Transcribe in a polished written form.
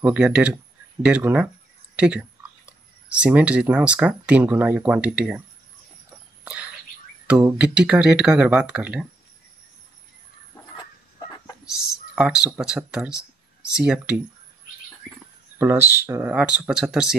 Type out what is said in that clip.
हो गया डेढ़ गुना, ठीक है। सीमेंट जितना उसका 3 गुना ये क्वांटिटी है। तो गिट्टी का रेट का अगर बात कर लें, 875 CFT plus 875।